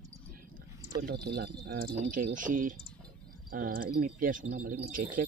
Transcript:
Tuaj nrog tus lam nuv ntses ua si ib me pliag saum no mam li mus tsev thiab.